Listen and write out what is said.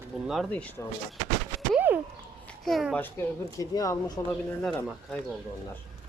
Bunlar da işte onlar. Başka öbür kediye almış olabilirler ama kayboldu onlar.